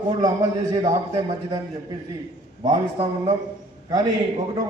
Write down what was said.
కోడ్లు అమలు చేసేది ఆపితే మంచిదని చెప్పేసి భావిస్తా ఉన్నాం. కానీ ఒకటో.